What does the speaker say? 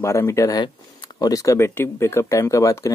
12 metre है। और इसका battery backup time का बात करें।